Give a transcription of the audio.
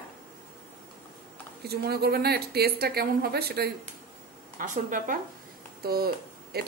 কিছু মনে করবেন না, এটা টেস্টটা কেমন হবে সেটাই আসল ব্যাপার। তো।